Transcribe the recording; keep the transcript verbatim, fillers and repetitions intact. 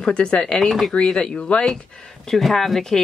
Put this at any degree that you like to have the case.